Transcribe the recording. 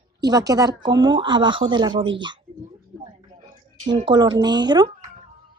Y va a quedar como abajo de la rodilla. En color negro.